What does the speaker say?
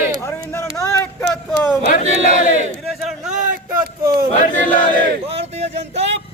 అరవిందల నాయకత్వం, దినేశ్ నాయకత్వం, భారతీయ జనతా.